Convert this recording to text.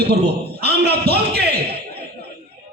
করব। আমরা দলকে।